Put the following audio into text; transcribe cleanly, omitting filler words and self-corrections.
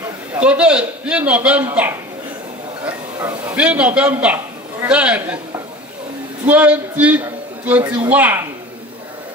Today, be November 3rd, 2021.